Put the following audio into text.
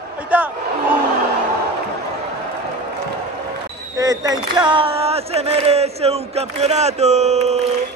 Ahí está. Esta hinchada se merece un campeonato.